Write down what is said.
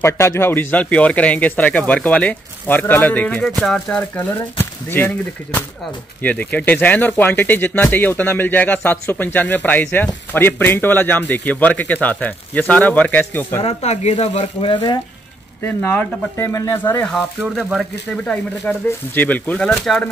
दुपट्टा जो है original pure के रहेंगे इस तरह के वर्क वाले। और कलर देखिए, चार चार कलर है, डिजाइनिंग देखिए, चलो। ये देखिए डिजाइन और क्वांटिटी जितना चाहिए उतना मिल जाएगा। 795 प्राइस है। और ये प्रिंट वाला जाम देखिए वर्क के साथ है, ये सारा वर्क है इसके ऊपर, सारा धागे दा वर्क होया हुआ है। ते नाल दुपट्टे मिलने सारे हाफ प्योर दे, वर्क किते भी 2.5 मीटर कट दे। जी बिल्कुल। Colour chart.